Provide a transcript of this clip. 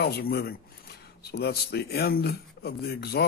Valves are moving. So that's the end of the exhaust.